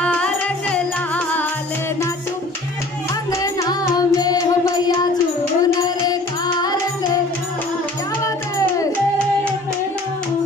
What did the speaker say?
रंग लाल नाचू अंगना में हो मैया चूनर का रंग। क्या बात है।